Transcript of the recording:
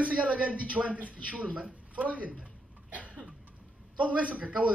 Eso ya lo habían dicho antes que Shulman, Freudenthal. Todo eso que acabo de